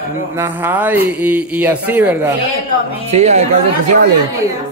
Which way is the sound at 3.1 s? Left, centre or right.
Right.